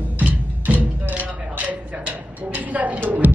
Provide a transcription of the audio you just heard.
对，OK，好，再一次下来，我必须在195。